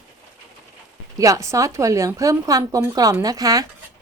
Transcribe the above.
เหยาะซอสถั่วเหลืองเพิ่มความกลมกล่อมนะคะ